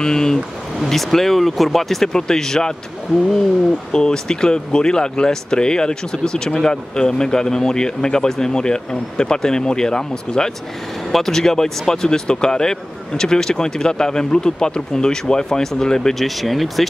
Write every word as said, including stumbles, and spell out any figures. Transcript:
Display-ul curbat este protejat cu o sticlă Gorilla Glass trei, are cinci sute doisprezece mega, mega de memorie, megabytes de memorie, pe partea de memorie RAM, mă scuzați, patru gigabyte spațiu de stocare. În ce privește conectivitatea, avem Bluetooth patru punct doi și Wi-Fi în standardele B G și N. Lipsește